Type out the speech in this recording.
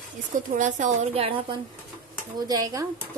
इसको थोड़ा सा और गाढ़ापन हो जाएगा।